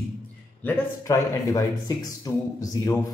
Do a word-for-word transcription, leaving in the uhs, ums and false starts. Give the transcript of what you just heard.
Let us try and divide six two zero.